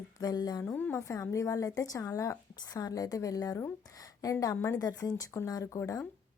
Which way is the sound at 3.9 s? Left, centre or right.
Left.